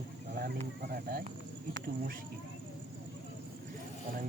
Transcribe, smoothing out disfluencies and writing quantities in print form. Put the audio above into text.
Running করাটাই একটু মুশকিল। কারণ আমি।